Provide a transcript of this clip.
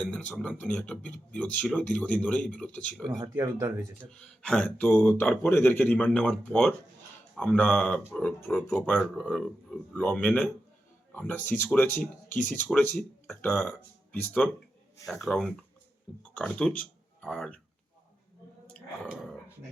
লেনদেন সংক্রান্ত নিয়ে একটা বিরোধ ছিল, দীর্ঘদিন ধরে এই বিরোধটা ছিল। কোনো হাতিয়ার উদ্ধার হয়েছে স্যার? হ্যাঁ, তো তারপর এদেরকে রিমান্ড নেওয়ার পর আমরা প্রপার ল মেনে আমরা সিজ করেছি। কি সিজ করেছি? একটা পিস্তল, এক রাউন্ড কার্তুজ আর।